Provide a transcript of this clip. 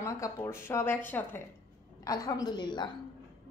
জামা কাপড় সব একসাথে, আলহামদুলিল্লাহ।